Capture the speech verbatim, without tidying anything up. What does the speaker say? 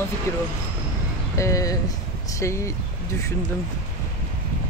Fikir o. Ee, şeyi düşündüm.